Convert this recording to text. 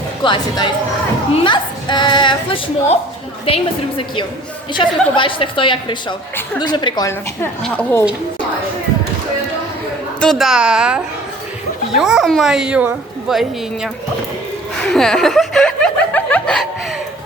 В класі, то есть. У нас флешмоб "День без рюкзаків". І зараз ви побачите, хто як прийшов. Дуже прикольно. Гоу. Туда. Ё-моё, богиня.